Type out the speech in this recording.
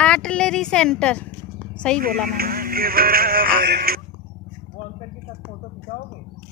Artillery centre, सही बोला मैंने। वो अंकल के साथ फोटो खिंचाओगे?